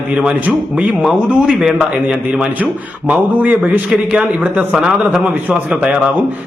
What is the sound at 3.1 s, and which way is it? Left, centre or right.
Speech, right.